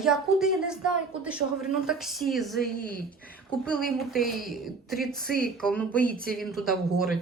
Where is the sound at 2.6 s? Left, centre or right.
Left.